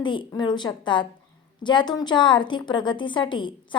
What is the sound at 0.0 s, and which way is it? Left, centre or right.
A woman's voice, centre.